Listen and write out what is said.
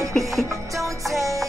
Don't take.